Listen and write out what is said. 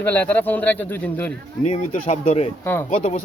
বেলা তারা ফোন রাখছে 2 দিন ধরে। নিয়মিত সাপ ধরে? হ্যাঁ। কত বছর?